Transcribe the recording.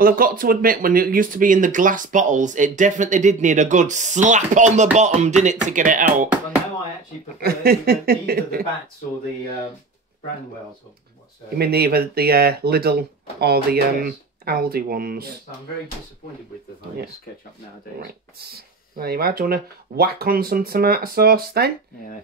Well, I've got to admit, when it used to be in the glass bottles, it definitely did need a good slap on the bottom, didn't it, to get it out? Well, now I actually prefer either the Bats or the Bramwells or whatsoever. You mean either the Lidl or the Aldi ones? Yes, I'm very disappointed with the Heinz ketchup nowadays. Right. There you are. Do you want to whack on some tomato sauce then? Yeah.